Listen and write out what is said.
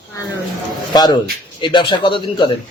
পারুল। এই ব্যবসা কতদিন করেন?